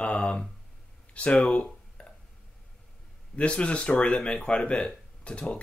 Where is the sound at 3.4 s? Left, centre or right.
Left.